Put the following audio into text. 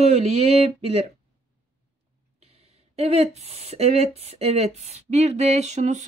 Söyleyebilirim. Evet. Bir de şunu